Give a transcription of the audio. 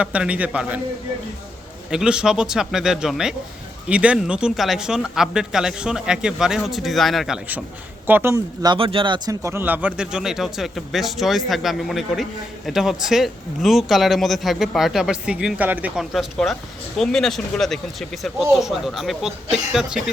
আপনারা নিতে পারবেন। এগুলো সব হচ্ছে আপনাদের জন্য ঈদের নতুন collection, update collection, একেবারে হচ্ছে designer collection. Cotton লাভার যারা আছেন, কটন লাভারদের জন্য এটা হচ্ছে একটা বেস্ট চয়েস থাকবে আমি মনে করি। এটা হচ্ছে ব্লু কালারের মধ্যে থাকবে, পার্টটা আবার sea green colour দিয়ে কন্ট্রাস্ট করা। কম্বিনেশনগুলো দেখুন থ্রি পিসের কত সুন্দর। আমি প্রত্যেকটা থ্রি পিস।